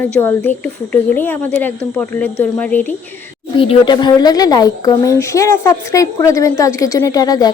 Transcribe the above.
জল দিয়ে একটু ফুটে গেলেই আমাদের একদম পটলের দোরমা রেডি। ভিডিওটা ভালো লাগলে like, comment, share আর সাবস্ক্রাইব করে দেবেন। তো আজকের জন্য টাটা।